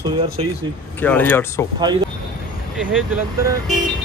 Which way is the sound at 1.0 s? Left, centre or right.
Centre.